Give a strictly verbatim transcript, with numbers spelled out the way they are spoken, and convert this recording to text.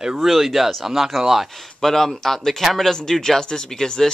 It really does. I'm not gonna lie. But um, uh, the camera doesn't do justice because this